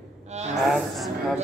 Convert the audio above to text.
As.